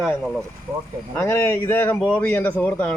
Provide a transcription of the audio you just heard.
എന്നുള്ളത്. അങ്ങനെ ഇദ്ദേഹം ബോബി എന്റെ സുഹൃത്താണ്.